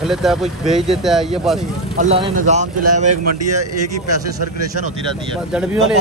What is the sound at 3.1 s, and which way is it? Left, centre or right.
Speech, right.